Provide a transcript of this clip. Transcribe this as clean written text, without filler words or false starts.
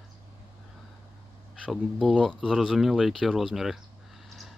Щоб було зрозуміло, які розміри.